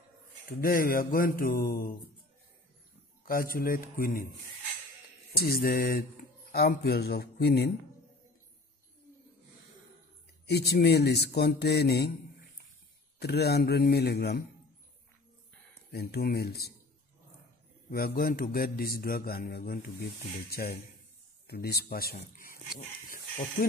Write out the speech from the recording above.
Today we are going to calculate quinine. This is the ampules of quinine. Each meal is containing 300 milligram in 2 meals. We are going to get this drug and we are going to give to the child, to this person. For quinine.